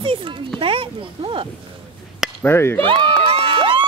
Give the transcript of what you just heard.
He's batting. Look. There you go.